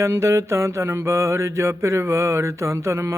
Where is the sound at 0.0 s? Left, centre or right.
Right.